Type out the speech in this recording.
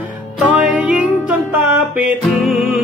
ต่อยหญิงจนตาปิด